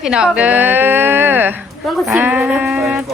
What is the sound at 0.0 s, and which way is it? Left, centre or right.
A woman's voice, centre.